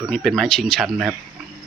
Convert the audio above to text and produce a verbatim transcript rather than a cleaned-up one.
ตัวนี้เป็นไม้ชิงชันนะครับ